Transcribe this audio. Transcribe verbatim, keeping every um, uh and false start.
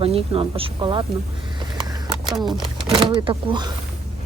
Ванільну або шоколадну. Тому взяли таку.